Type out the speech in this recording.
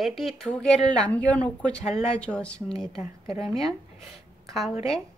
에디 두 개를 남겨놓고 잘라 주었습니다. 그러면 가을에